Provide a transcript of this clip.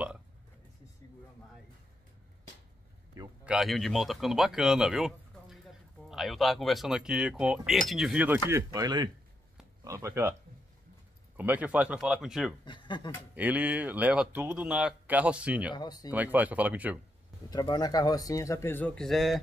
E o carrinho de mão tá ficando bacana, viu? Aí eu tava conversando aqui com este indivíduo aqui. Olha ele aí. Fala pra cá. Como é que faz pra falar contigo? Ele leva tudo na carrocinha. Carrocinha. Como é que faz pra falar contigo? Eu trabalho na carrocinha, se a pessoa quiser.